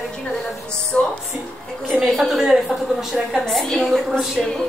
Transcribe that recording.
Regina dell'Abisso. Sì, che mi hai fatto vedere, hai fatto conoscere anche a me, che non lo conoscevo.